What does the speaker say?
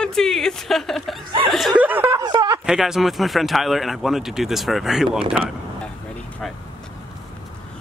Teeth. Hey guys, I'm with my friend Tyler, and I've wanted to do this for a very long time. Yeah, ready? All right.